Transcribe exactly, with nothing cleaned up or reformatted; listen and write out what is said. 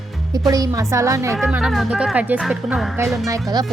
ఇప్పుడు ఈ మసాలాని అయితే మనం ముందుగా కట్ చేసి పెట్టుకున్న వంకాయలు ఉన్నాయి కదా.